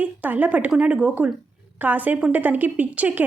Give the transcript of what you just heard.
తల పట్టుకున్నాడు గోకుల్. కాసేపు ఉంటే తనకి పిచ్చెక్కే.